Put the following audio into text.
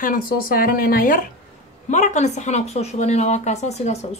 Waxaan soo saaranaynaa yar maraqana saxanaan kusoo shubanayna. Waa kaasaa sidaas.